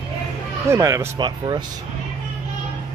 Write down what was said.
They might have a spot for us.